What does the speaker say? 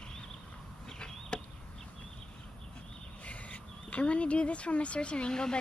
I want to do this from a certain angle, but